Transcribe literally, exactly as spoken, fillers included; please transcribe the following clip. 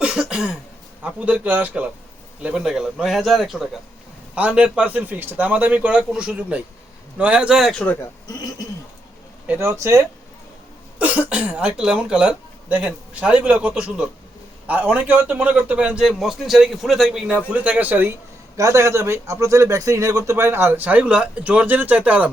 আপুদের crush colour, lavender colour, নয় হাজার একশো টাকা, hundred percent fixed, দামাদামি করার কোনো সুযোগ নাই, নয় হাজার একশো টাকা। এটা হচ্ছে আরেকটা লেমন কালার। দেখেন শাড়িগুলো কত সুন্দর। আর অনেকে হয়তো মনে করতে পারেন যে মসলিন শাড়ি কি ফুলে থাকবে কিনা, ফুলে থাকার শাড়ি গায়ে দেখা যাবে। আপনারা চাইলে back side inner করতে পারেন। আর শাড়িগুলো জর্জের চাইতে আরাম।